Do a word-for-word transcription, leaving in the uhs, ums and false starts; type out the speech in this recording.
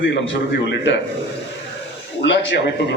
இளம் சுருதி உள்ளிட்ட உள்ளாட்சி அமைப்புகள்.